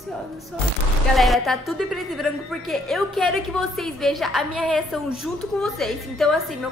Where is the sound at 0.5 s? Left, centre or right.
Centre.